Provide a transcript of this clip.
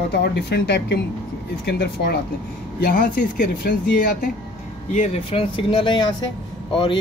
होता है और डिफरेंट टाइप के इसके अंदर फॉल्ट आते हैं। यहाँ से इसके रेफरेंस दिए जाते हैं, ये रेफरेंस सिग्नल है यहाँ से, और ये।